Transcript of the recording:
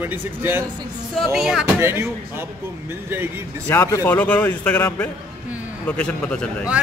26 Jan. सो अभी यहाँ पे वेन्यू आपको मिल जाएगी। यहाँ पे फॉलो करो इंस्टाग्राम पे, लोकेशन पता चल जाएगी।